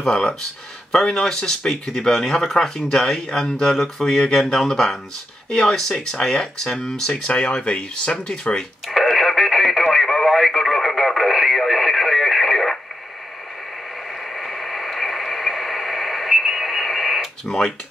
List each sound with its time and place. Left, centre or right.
0.0 s speech: centre
8.8 s radio: centre
14.3 s radio: centre